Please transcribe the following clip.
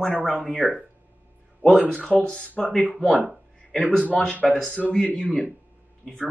Went around the Earth? Well, it was called Sputnik 1, and it was launched by the Soviet Union. If you're